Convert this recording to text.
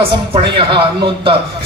ಸಂಪಣೆಯ ಅನ್ನುವಂಥ.